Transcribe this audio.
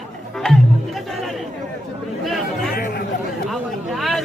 ஏய், என்ன சொல்றாரு? அவன் யாரு?